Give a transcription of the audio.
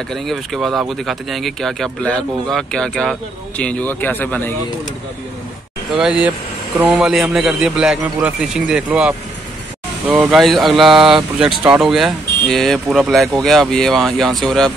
करेंगे, उसके बाद आपको दिखाते जाएंगे क्या क्या ब्लैक होगा, क्या क्या चेंज होगा, कैसे बनेगी। तो गाइस ये क्रोम वाली हमने कर दी है ब्लैक में, पूरा फिनिशिंग देख लो आप। तो गाइस अगला प्रोजेक्ट स्टार्ट हो गया है, ये पूरा ब्लैक हो गया। अब ये वहाँ यहाँ से हो रहा है।